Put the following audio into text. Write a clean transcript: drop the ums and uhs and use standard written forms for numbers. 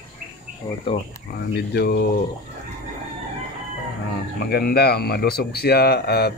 O, ito, medyo maganda, malusog siya at